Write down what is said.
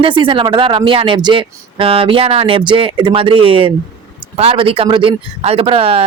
இந்த சீசனில் மட்டும் தான் ரம்யா நேப்ஜே, வியானா நேப்ஜே, இது மாதிரி பார்வதி கமருதீன், அதுக்கப்புறம்